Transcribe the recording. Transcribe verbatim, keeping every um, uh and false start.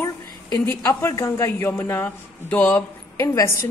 In the Upper Ganga Yamuna Doab in Western.